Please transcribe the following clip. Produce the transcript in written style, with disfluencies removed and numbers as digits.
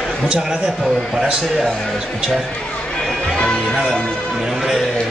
Muchas gracias por pararse a escuchar. Y nada, mi nombre